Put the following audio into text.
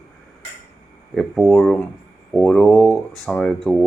എപ്പോഴും ഓരോ സമയത്തും.